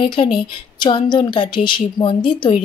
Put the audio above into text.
এখানে চন্দন কাঠের শিব মন্দির তৈরি।